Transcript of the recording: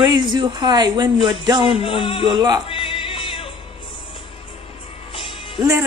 Raise you high when you are down on your luck. Let